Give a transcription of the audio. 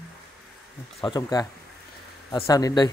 600k. Sang đến đây.